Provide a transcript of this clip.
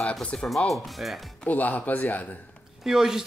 Ah, é pra ser formal? É. Olá, rapaziada. E hoje